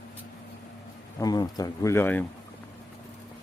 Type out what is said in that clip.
А ми отак гуляємо.